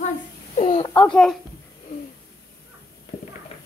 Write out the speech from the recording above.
Okay.